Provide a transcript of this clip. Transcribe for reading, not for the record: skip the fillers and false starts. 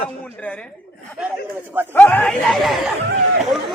ஊன்றாரு. வேற ஐயரை வச்சு பாத்துக்க.